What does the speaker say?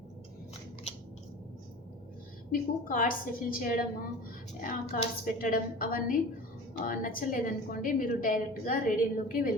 మీకు cards shuffle చేయడము, cards పెట్టడం అవన్నీ నచ్చలేదనుకోండి, మీరు డైరెక్ట్గా రీడింగ్లోకి.